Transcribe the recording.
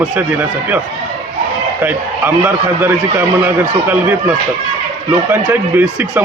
समस्या देण्यासाठी असतात. काही आमदार खासदाराची कामं नगरसेवकाला देत नसतात. लोकांच्या एक बेसिक.